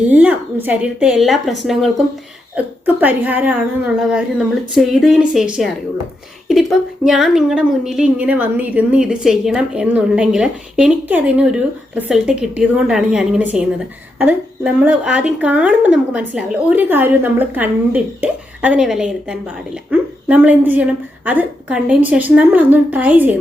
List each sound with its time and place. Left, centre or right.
0.1 s a woman's voice: centre